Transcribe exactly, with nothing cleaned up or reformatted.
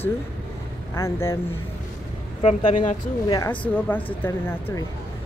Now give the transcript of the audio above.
Two, and um, from Terminal two we are asked to go back to Terminal three.